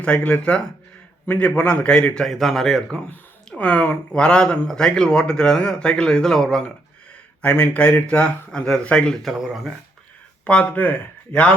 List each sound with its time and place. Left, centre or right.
0.0 s speech: centre
3.6 s speech: centre
7.4 s speech: centre
9.2 s speech: centre
10.4 s speech: centre